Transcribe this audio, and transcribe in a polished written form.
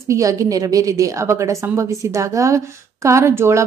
ಯಶಸ್ವಿಯಾಗಿ ನೆರವೇರಿದೆ. ಅವಘಡ ಸಂಭವಿಸಿದಾಗ ಕಾರಜೋಳ.